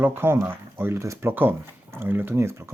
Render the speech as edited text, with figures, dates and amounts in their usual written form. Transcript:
Plo Koona, o ile to jest Plo Koon, o ile to nie jest Plo Koon.